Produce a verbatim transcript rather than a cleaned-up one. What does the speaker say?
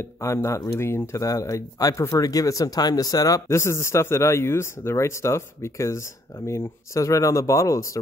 I'm not really into that. I, I prefer to give it some time to set up. This is the stuff that I use, the right stuff, because, I mean, it says right on the bottle it's the